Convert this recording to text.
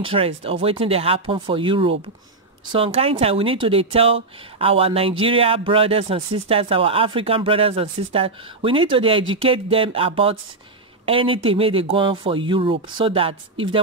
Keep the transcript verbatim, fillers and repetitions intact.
Interest of wetin dey happen for Europe. Some kind time we need to dey tell our Nigeria brothers and sisters, our African brothers and sisters, we need to dey educate them about anything wey dey go on for Europe, so that if dem.